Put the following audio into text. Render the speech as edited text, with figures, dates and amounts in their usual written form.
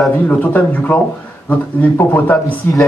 La ville, le totem du clan, l'hippopotame ici,